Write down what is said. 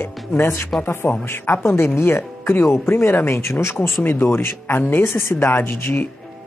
Nessas plataformas. A pandemia criou, primeiramente, nos consumidores a necessidade de